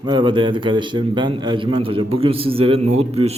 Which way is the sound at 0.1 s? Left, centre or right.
Centre.